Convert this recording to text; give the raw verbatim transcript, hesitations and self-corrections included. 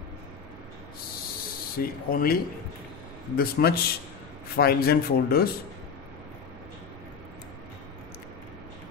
See, only this much files and folders.